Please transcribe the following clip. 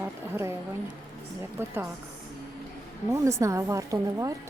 Гривень. Якби так. Ну, не знаю, варто, не варто.